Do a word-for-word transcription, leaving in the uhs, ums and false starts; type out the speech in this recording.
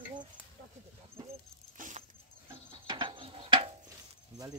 बाली।